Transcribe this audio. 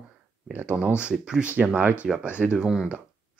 Mais la tendance, c'est plus Yamaha qui va passer devant Honda.